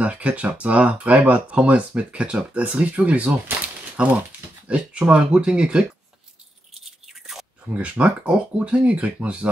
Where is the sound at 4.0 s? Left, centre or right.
Centre.